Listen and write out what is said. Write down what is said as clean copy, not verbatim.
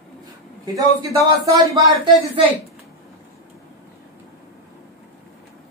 खींचो उसकी दवा सारी बाहर तेजी से।